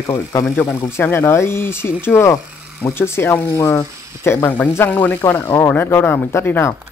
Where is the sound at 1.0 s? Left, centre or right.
Left.